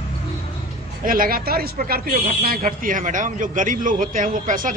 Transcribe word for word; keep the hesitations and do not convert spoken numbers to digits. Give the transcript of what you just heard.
अच्छा, लगातार इस प्रकार की जो घटनाएं घटती है मैडम, जो गरीब लोग होते हैं वो पैसा।